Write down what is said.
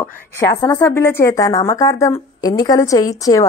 శాసనసభ్యుల చేత నామకార్థం ఎన్నికలు చేయించేవారు.